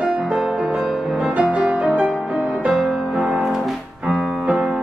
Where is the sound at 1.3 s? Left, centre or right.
Right.